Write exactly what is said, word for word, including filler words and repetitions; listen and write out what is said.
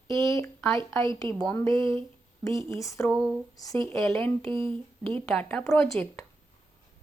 A I I T Bombay, B ISRO, C L and T, D Tata project.